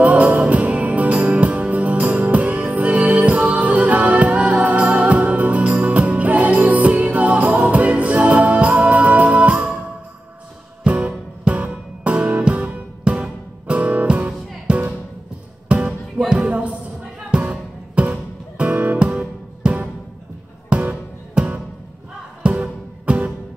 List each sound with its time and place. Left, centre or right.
0.3 s music: right
10.8 s music: centre
16.2 s music: centre
16.4 s music: right
20.7 s music: right